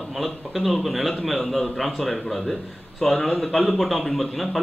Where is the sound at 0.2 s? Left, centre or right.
Centre.